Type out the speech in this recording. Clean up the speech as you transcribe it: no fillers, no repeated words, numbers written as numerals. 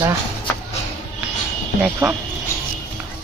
দেখো।